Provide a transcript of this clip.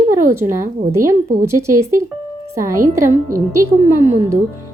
రోజున ఉదయం పూజ చేసి సాయంత్రం ఇంటి గుమ్మం ముందు